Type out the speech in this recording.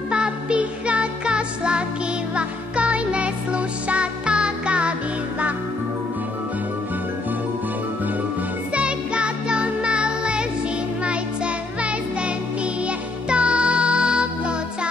Pa piha kašla kiva, koj ne sluša taka biva. Seka doma leži majče, vezden pije toplo.